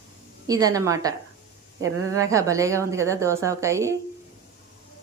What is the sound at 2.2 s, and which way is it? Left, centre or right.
Speech, centre.